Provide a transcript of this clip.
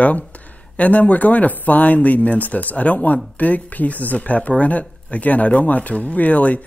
And then we're going to finely mince this. I don't want big pieces of pepper in it. Again, I don't want it to really